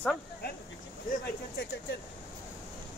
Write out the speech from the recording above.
चल. चल चल चल.